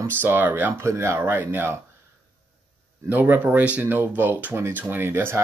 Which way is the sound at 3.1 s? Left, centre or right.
Right.